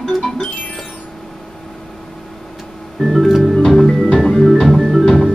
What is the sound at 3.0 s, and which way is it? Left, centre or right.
Music, centre.